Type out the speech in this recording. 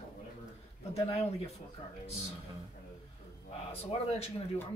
But then I only get 4 cards. So what I'm actually going to do, I'm